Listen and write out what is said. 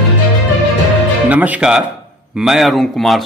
नमस्कार, मैं अरुण कुमार।